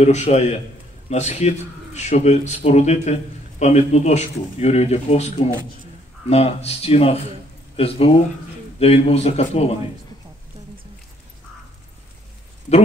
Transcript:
Вирушає на схід, щоб спорудити пам'ятну дошку Юрію Дяковському на стінах СБУ, де він був закатований.